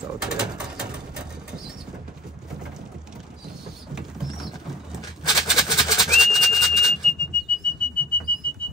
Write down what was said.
Out there.